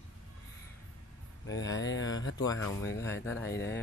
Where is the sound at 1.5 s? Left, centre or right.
Left.